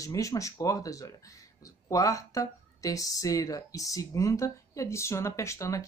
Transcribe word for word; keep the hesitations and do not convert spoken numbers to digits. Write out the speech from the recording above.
Mesmas cordas, olha, quarta, terceira e segunda, e adiciona a pestana aqui.